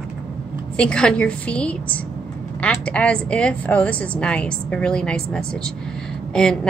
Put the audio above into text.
Think on your feet. Act as if. Oh, this is nice. A really nice message. And